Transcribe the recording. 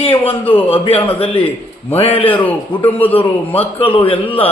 ಈ ಒಂದು ಅಭಿಯಾನದಲ್ಲಿ ಮಹಿಳೆಯರು, ಕುಟುಂಬದವರು, ಮಕ್ಕಳು ಎಲ್ಲ.